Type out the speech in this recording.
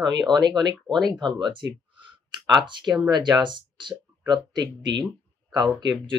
আমি অনেক অনেক অনেক ভালো আছি। আজকে আমরা জাস্ট প্রত্যেক দিন কাউকে যদি